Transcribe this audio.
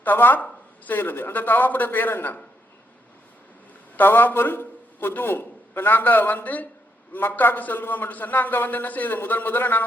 தவாப் செய்யறது. அந்த தவாஃபுடைய பேர் என்ன? தவாஃபுல் குதூம். இப்ப நாங்க வந்து மக்காக்கு செல்வோம் என்று சொன்னா அங்க வந்து என்ன செய்யுது? முதல் முதல்ல நாங்க